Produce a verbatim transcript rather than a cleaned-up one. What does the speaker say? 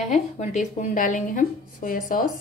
है। One teaspoon डालेंगे हम सोया सॉस।